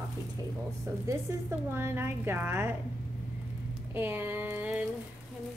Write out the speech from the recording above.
Coffee table. So this is the one I got, and let me